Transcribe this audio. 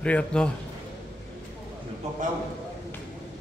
Prijatno. Jel to Paul?